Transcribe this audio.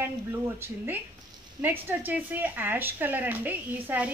And blue వచ్చింది. Next వచ్చేసి ash colour అండి. ఈ శారీ.